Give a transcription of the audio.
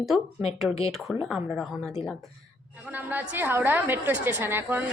কিন্তু মেট্রোর গেট খুললো, আমরা রওনা দিলাম। এখন আমরা আছি হাওড়া মেট্রো স্টেশন। এখন।